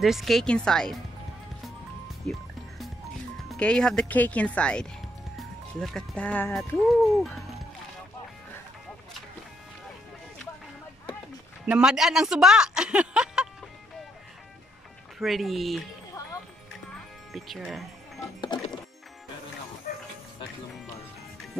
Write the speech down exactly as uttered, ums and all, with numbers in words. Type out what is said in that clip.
There's cake inside. You, okay, you have the cake inside. Look at that. Woo! Namadan ang suba. Pretty picture. Meron ako. Tatlong bar.